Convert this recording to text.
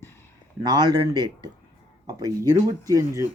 4 2 8. அப்போ 25.